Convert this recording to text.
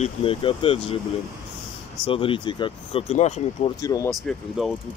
Элитные коттеджи, блин. Смотрите, как нахрен квартира в Москве, когда вот тут.